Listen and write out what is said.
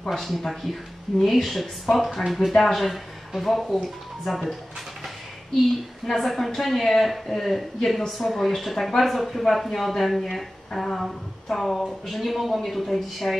Właśnie takich mniejszych spotkań, wydarzeń wokół zabytków. I na zakończenie jedno słowo jeszcze tak bardzo prywatnie ode mnie, to, że nie mogło mnie tutaj dzisiaj.